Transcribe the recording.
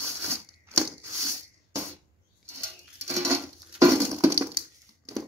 (no speech)